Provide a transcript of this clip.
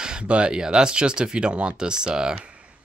But yeah, that's just if you don't want this.